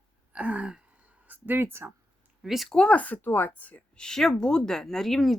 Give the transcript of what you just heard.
Дивіться, військова ситуація ще буде на рівні.